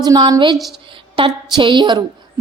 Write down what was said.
Non veg touch చేయరు.